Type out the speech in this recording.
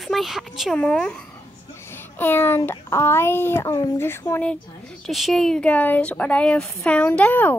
My Hatchimal, and I just wanted to show you guys what I have found out.